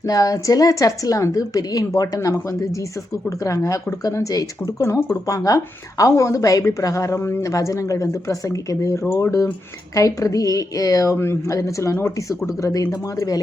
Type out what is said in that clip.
சில சர்ச்சில் வந்து பெரிய இம்பார்ட்டன்ட் நமக்கு வந்து ஜீசஸ்க்கு கொடுக்குறாங்க, கொடுக்க தான் கொடுக்கணும், கொடுப்பாங்க. அவங்க வந்து பைபிள் பிரகாரம் வசனங்கள் வந்து பிரசங்கிக்கிறது, ரோடு கைப்பிரதி, அது என்ன சொல்லுவாங்க, நோட்டீஸு கொடுக்குறது, இந்த மாதிரி வேலை.